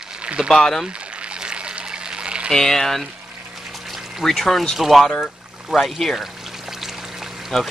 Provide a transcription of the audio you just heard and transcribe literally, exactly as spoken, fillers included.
The bottom and returns the water right here.